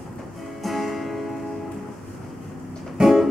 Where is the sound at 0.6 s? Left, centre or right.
Centre.